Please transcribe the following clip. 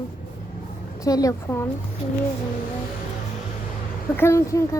Telefon yerinde. Bakalım kim.